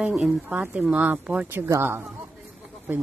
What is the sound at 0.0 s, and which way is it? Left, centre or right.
Speech, right.